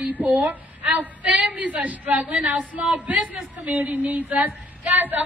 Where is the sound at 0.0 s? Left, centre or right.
Right.